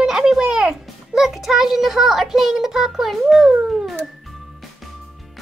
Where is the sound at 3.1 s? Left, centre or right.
Centre.